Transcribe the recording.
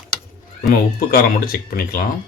நம்ம உப்பு காரம் மட்டும் செக் பண்ணிக்கலாம்.